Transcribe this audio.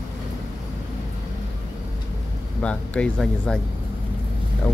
Và cây rành rành. Ông.